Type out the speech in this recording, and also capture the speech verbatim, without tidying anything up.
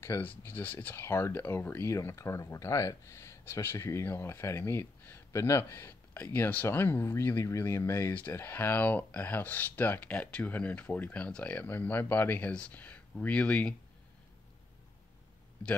'Cause you just it's hard to overeat on a carnivore diet, especially if you're eating a lot of fatty meat. But no, you know, so I'm really, really amazed at how, at how stuck at two hundred forty pounds I am. I mean, my body has really done.